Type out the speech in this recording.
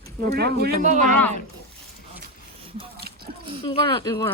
우리 먹어야. 이거랑 이거랑.